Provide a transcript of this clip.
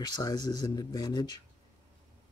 Your size is an advantage.